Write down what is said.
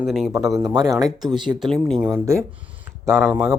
நீங்கள் பண்ணுறது, இந்த மாதிரி அனைத்து விஷயத்துலையும் நீங்கள் வந்து தாராளமாக.